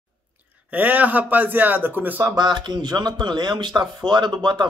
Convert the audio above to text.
É, rapaziada, começou a barca, hein? Jonathan Lemos está fora do Botafogo.